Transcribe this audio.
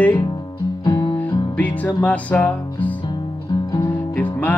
Beats up my socks. If my